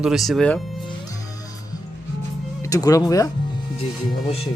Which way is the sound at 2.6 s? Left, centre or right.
Centre.